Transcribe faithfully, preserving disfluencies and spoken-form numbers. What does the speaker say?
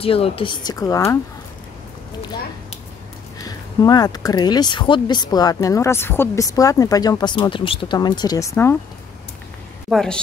Делают из стекла. Мы открылись. Вход бесплатный. Ну, раз вход бесплатный, пойдем посмотрим, что там интересного. Барышня.